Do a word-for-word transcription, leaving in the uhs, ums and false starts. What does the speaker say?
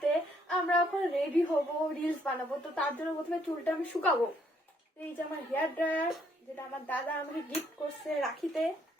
আমরা এখন রেডি হব, রিলস বানাবো। তো তার জন্য প্রথমে চুলটা আমি শুকাবো। তো এই যে আমার হেয়ার ড্রায়ার, যেটা আমার দাদা আমাকে গিফট করছে রাখিতে।